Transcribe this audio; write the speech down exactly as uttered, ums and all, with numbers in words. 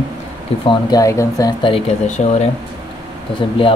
कि फ़ोन के आइकन्स हैं इस तरीके से शो हो रहे हैं। तो सिंपली आप।